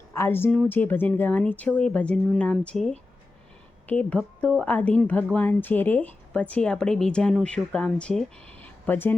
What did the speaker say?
આજનું જે ભજન ગાવાની છું એ ભજનનું નામ છે કે ભક્તો આધીન ભગવાન છે રે, પછી આપણે બીજાનું શું કામ છે. ભજન.